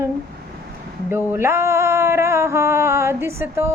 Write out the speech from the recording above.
डोलारा हा दिसतो.